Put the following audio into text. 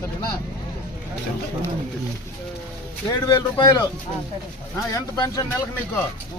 సరేనా? 7,000 రూపాయలు. ఎంత పెన్షన్ నెలకు నీకు?